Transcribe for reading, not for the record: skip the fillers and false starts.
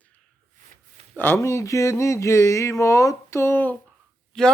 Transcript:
আমি যে নিজেই মত্ত।